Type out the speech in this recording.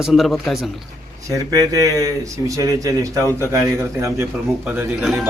संदर्भात काय सांगाल? शेरपे ते शिवसेनेचे निष्ठावंत कार्यकर्ते, आमचे प्रमुख पदाधिकारी.